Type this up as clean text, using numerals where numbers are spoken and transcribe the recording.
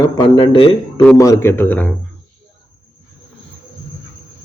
12 2 mark கேட்டிருக்கிறாங்க.